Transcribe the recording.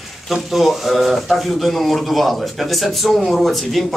Тобто так людину мордували. В 57-му році він.